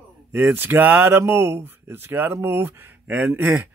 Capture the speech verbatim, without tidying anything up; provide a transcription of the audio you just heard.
It's gotta move. It's gotta move. And eh,